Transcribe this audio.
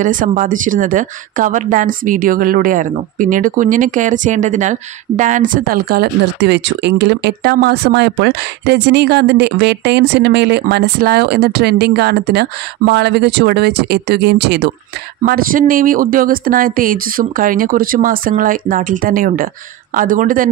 സമ്പാദിച്ചിരുന്നത് cover dance വീഡിയോകളിലൂടെയായിരുന്നു. പിന്നീട് കുഞ്ഞിനെ care ചെയ്യേണ്ടതിനാൽ dance തൽക്കാലം നിർത്തിവെച്ചു. എങ്കിലും 8-ാം മാസമായപ്പോൾ രജനീകാന്തിന്റെ വേട്ടയൻ സിനിമയിലെ മനസ്സിലായോ എന്ന ട്രെൻഡിംഗ് ഗാനത്തിന് മാളവിക ചുവടുവെച്ച് എത്തുകയും ചെയ്തു. മർച്ചന്റ് നേവി ഉദ്യോഗസ്ഥനായ തേജസും കഴിഞ്ഞ കുറച്ചു മാസങ്ങളായി നാട്ടിൽ തന്നെയുണ്ട്. അതുകൊണ്ട് തന്നെ.